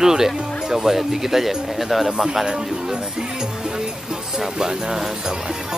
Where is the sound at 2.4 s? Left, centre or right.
Right.